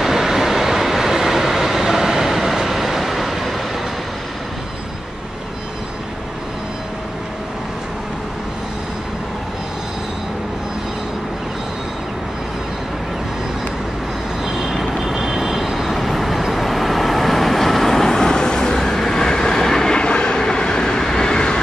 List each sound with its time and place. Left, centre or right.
0.0 s train: centre
14.4 s vehicle: centre; by 21.5 s left